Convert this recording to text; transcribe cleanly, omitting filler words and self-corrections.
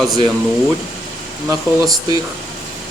Показує 0 на холостих.